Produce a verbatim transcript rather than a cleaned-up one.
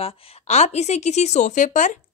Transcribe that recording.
आप इसे किसी सोफे पर।